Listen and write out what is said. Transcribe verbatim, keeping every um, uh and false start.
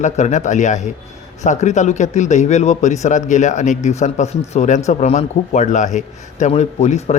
करण्यात आली आहे. साक्री तालुक्यातील दहिवेल व परिसरात गेल्या अनेक दिवसांपासून चोऱ्यांचं प्रमाण खूप वाढलं आहे. त्यामुळे पोलीस.